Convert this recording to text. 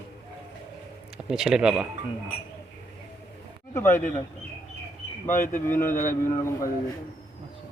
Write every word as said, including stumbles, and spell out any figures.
আপনি ছেলের বাবা? হুম। আমি তো বাড়িতেই থাকতাম, বাড়িতে বিভিন্ন জায়গায় বিভিন্ন রকম কাজে যেতাম।